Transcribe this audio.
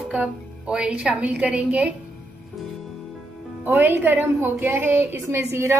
Cup oil शामिल करेंगे। Oil गरम हो गया है, इसमें ज़ीरा।